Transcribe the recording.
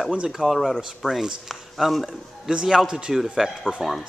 That one's in Colorado Springs. Does the altitude affect performance?